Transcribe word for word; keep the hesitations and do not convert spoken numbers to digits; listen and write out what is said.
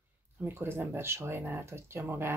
Amikor az ember sajnáltatja magát.